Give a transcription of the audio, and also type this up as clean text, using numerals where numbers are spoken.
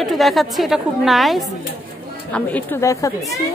একটু দেখাচ্ছি, এটা খুব নাইস, আমি একটু দেখাচ্ছি।